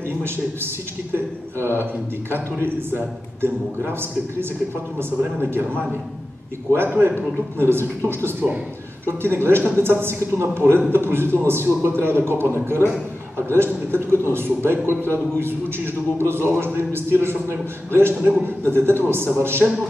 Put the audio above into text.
Имаше всичките индикатори за демографска криза, каквато има съвременна Германия и която е продукт на развитото общество. Защото ти не гледаш на децата си като на поредната производителна сила, която трябва да копа на къра, а гледаш на детето като на субект, който трябва да го изучиш, да го образоваш, да инвестираш в него. Гледаш на него, на детето в съвършено